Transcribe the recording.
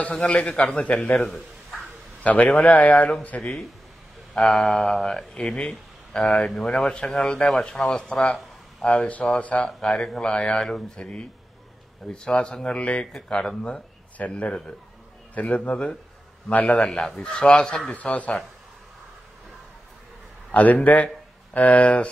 വിശ്വാസങ്ങളിലേക്ക് കടന്നു ചെല്ലരുത്. ശബരിമല ആയാലും ശരി, ഇനി ന്യൂനപക്ഷങ്ങളുടെ ഭക്ഷണ വസ്ത്ര വിശ്വാസ കാര്യങ്ങളായാലും ശരി, വിശ്വാസങ്ങളിലേക്ക് കടന്ന് ചെല്ലരുത്. ചെല്ലുന്നത് നല്ലതല്ല. വിശ്വാസം വിശ്വാസമാണ്. അതിന്റെ.